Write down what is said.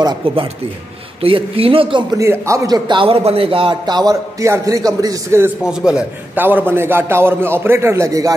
और आपको बांटती है। तो ये तीनों कंपनी, अब जो टावर बनेगा, tower TR3 company जिसके रिस्पॉन्सिबल है, टावर बनेगा, टावर में ऑपरेटर लगेगा।